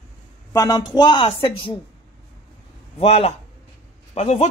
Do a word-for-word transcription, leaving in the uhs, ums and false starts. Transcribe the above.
Pendant trois à sept jours. Voilà. Parce que votre